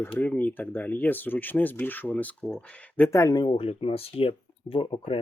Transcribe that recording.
Гривні і так далі. Є зручне збільшуване скло. Детальний огляд у нас є в окремому.